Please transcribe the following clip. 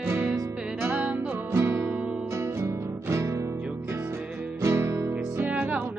Esperando. Yo que sé que se haga una.